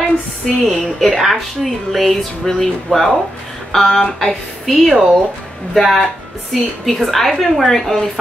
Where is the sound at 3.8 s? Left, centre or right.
Centre.